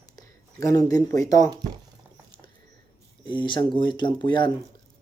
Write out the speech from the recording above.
Ganon din po ito. Isang guhit lang po yan.